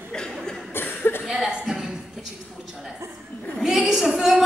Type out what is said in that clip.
Jeleztem, hogy kicsit furcsa lesz. Mégis a föl.